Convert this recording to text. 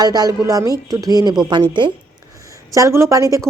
ডালগুলো আমি একটু ধুয়ে নেব পানিতে। চালগুলো পানিতে খুব